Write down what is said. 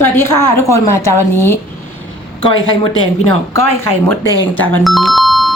วัสดีค่ะทุกคนมาจ้าวันนี้ ก้อยไข่มดแดงพี่น้องก้อยไข่มดแดงจ้าวันนี้